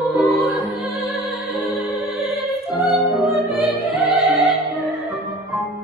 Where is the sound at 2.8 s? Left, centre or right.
Centre.